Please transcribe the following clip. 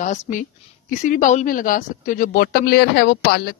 में, किसी भी बाउल में लगा सकते हो। जो बॉटम लेयर है वो पालक।